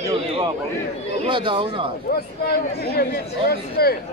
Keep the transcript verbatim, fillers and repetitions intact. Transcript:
Gleda u nas.